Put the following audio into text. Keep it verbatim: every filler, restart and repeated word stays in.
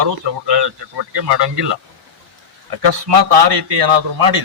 ಚಟುವಟಿಕೆ ಮಾಡಂಗಿಲ್ಲ. ಅಕಸ್ಮಾತ್ ಆ ರೀತಿ ಏನಾದರೂ ಮಾಡಿದ್ರೆ.